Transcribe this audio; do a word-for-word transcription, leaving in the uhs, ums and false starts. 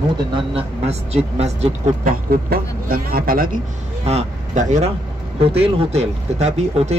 Dengan masjid-masjid, kubah-kubah dan apalagi ah, daerah hotel-hotel. Tetapi hotel.